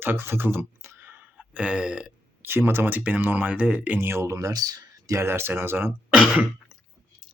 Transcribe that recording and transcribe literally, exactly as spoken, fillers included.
Tak, takıldım. Ee, ki matematik benim normalde en iyi olduğum ders. Diğer derslere nazaran.